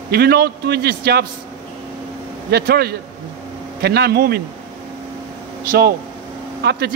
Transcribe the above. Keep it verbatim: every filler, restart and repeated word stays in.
If you not doing these jobs, the turret cannot move in. So after.